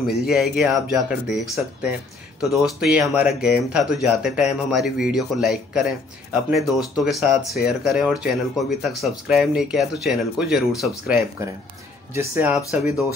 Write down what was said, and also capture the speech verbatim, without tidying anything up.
मिल जाएगी, आप जाकर देख सकते हैं। तो दोस्तों ये हमारा गेम था। तो जाते टाइम हमारी वीडियो को लाइक करें, अपने दोस्तों के साथ शेयर करें और चैनल को अभी तक सब्सक्राइब नहीं किया तो चैनल को ज़रूर सब्सक्राइब करें, जिससे आप सभी दोस्त।